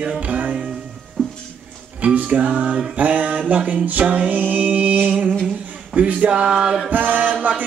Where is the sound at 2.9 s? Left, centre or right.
Right.